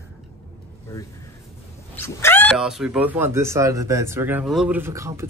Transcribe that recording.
So we both want this side of the bed, so we're gonna have a little bit of a competition.